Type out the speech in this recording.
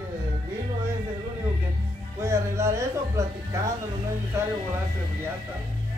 Lilo es el único que puede arreglar eso platicándolo, no es necesario volarse riata.